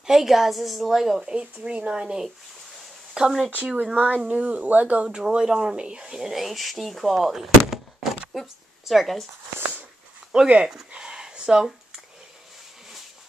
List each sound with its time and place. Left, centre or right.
0.0 s speech: centre
1.2 s speech: right
3.7 s speech: right
5.0 s speech: right; by 9.2 s centre
10.3 s speech: right
10.9 s a sound: centre